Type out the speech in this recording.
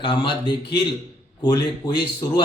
कामात देखील कोलेकोई सुरू.